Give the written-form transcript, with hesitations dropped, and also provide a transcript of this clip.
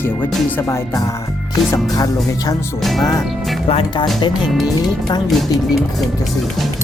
ขียวขจีสบายตา ที่สำคัญ location สวยมาก ลานกางเต็นท์แห่งนี้ตั้งอยู่ติดริมเขื่อนเกษตร